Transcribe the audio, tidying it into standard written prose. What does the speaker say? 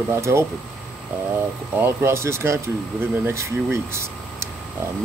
About to open all across this country within the next few weeks.